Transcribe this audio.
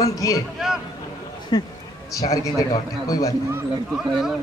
किए, 4 गेंदे डॉट, कोई बात नहीं।